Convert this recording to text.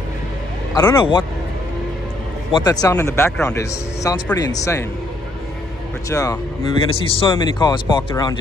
I don't know what that sound in the background is. Sounds pretty insane. But yeah, I mean, we're gonna see so many cars parked around.